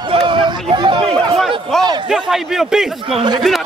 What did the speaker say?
That's how you be a beast. That's how you be a beast. Let's go, nigga.